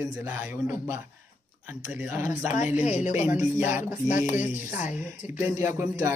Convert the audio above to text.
Enzelayo into yokuba andicele andizamele nje ipenti yakho, yes, ipenti yakho emdaka.